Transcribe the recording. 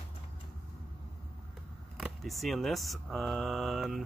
Be seeing this on